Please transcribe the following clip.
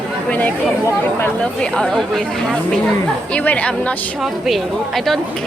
When I come walk with my lovely, I always happy. Even I'm not shopping, I don't.